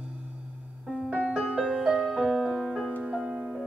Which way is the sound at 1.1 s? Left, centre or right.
Right.